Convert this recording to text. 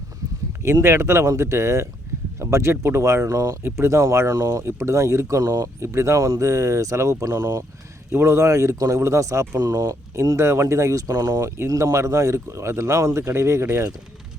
இந்த இடத்துல வந்துட்டு பட்ஜெட் போட்டு வாழணும், இப்படி தான் வாழணும், இப்படி தான் இருக்கணும், இப்படி தான் வந்து செலவு பண்ணணும், இவ்வளோ தான் இருக்கணும், இவ்வளோ தான் சாப்பிட்ணும், இந்த வண்டி தான் யூஸ் பண்ணணும், இந்த மாதிரி தான் இருக்கும், அதெல்லாம் வந்து கிடையவே கிடையாது.